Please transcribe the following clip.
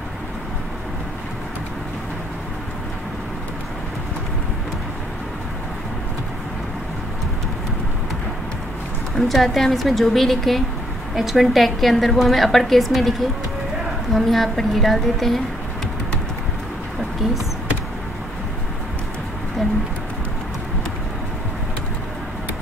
हम चाहते हैं हम इसमें जो भी लिखें h1 tag के अंदर वो हमें अपर केस में दिखे, तो हम यहाँ पर ये डाल देते हैं upper case. Then.